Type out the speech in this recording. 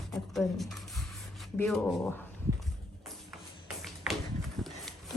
แอปเปิล บิโอ